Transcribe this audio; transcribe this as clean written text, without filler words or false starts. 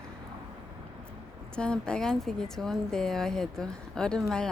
저는 빨간색이 좋은데요 해도 어른 말.